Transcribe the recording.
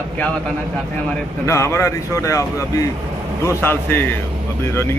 आप क्या बताना चाहते हैं हमारे ना, हमारा रिसोर्ट है अभी 2 साल से अभी रनिंग।